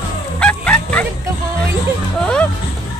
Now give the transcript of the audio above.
Ka boy. Oh.